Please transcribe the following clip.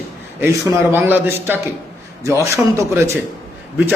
এই সোনার বাংলাদেশটাকে যে অশান্ত করেছে, বিচার।